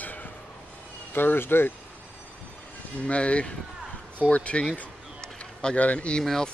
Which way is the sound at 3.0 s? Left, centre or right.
Left.